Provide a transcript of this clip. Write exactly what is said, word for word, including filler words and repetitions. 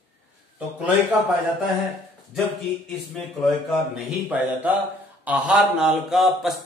तो क्लोएका पाया जाता है, जबकि इसमें क्लोएका नहीं पाया जाता। आहार नाल का।